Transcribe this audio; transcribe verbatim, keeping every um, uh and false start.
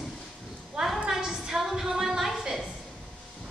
Why don't I just tell him how my life is?